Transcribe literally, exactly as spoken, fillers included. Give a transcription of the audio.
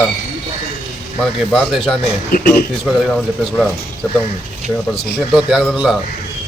మనకి భారతదేశాన్ని మనం తీసుకోగలిగామని చెప్పేసి కూడా చెప్పడం జరిగిన పరిస్థితి ఉంది. ఎంతో త్యాగదనుల.